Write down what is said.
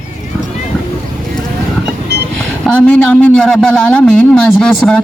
Amin amin ya rabbal alamin. Majlis.